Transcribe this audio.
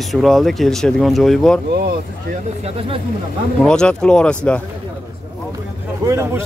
So'raldi, kelishadigan joyi bor. Yo'q, siz kelganda gaplashmaysiz bilan. Murojaat qilaverasizlar.